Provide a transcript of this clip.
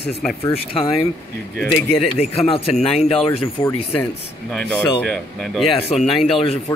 This is my first time. They get it. They come out to $9.40. $9, so, yeah, $9. Yeah, so $9.40.